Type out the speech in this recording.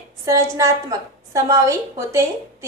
संरचनात्मक समावेशी होते हैं।